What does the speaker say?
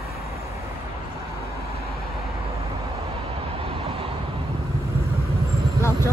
落咗。